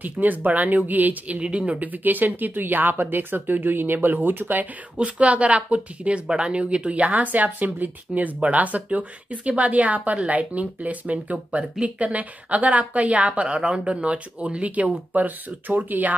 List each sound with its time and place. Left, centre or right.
0.0 s speech: right
4.9 s speech: right